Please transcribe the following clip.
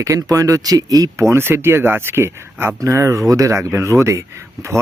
Second point হচ্ছে এই পনসেটিয়া গাছকে আপনারা রোদে রাখবেন, রোদে।